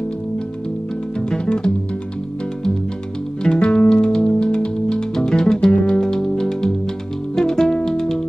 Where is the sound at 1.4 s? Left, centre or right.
Left.